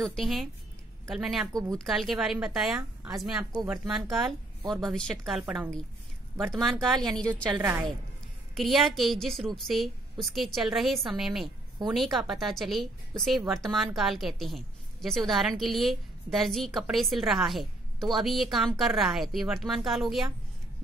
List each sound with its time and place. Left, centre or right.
0.0 s a woman's voice: centre
6.5 s a woman's voice: centre
7.5 s a woman's voice: centre
8.5 s a woman's voice: centre